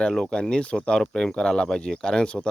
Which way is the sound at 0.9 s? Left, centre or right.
Centre.